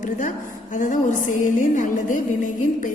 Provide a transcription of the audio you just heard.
புரியுதா? அதை தான் ஒரு செயலின் அல்லது வினையின்.